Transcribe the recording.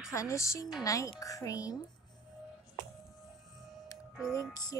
Replenishing Night Cream. Really cute.